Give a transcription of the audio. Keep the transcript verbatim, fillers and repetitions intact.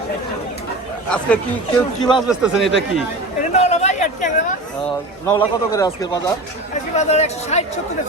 আজকে কি কেউ কি মাছ বেচতেছেন? এটা কি? এটা নওলা ভাই, এক টাকা। আহ, নওলা কত করে আজকে বাজার? আজকে বাজার একশো ষাট সত্তর।